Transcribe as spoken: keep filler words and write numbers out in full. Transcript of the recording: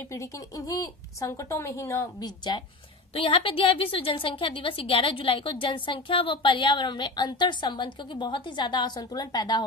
पीढ़ी की इन्हीं संकटों में ही न बीत जाए। तो यहाँ पे दिया है विश्व जनसंख्या दिवस ग्यारह जुलाई को जनसंख्या व पर्यावरण में अंतर संबंध, क्योंकि बहुत ही ज्यादा असंतुलन पैदा हो।